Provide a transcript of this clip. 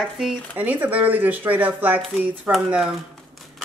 Flax seeds, and these are literally just straight up flax seeds from the